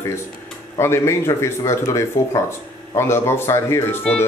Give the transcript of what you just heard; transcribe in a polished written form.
On the main interface, we have totally four parts. On the above side here is for the